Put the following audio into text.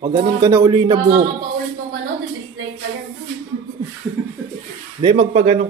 Pag ganun ka na uli na buhok. Baka paulit mo manood, dislike ka yan. Hindi, magpaganon.